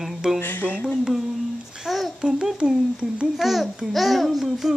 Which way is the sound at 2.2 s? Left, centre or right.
Centre.